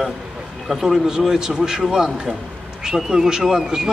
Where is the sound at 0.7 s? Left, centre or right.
Centre.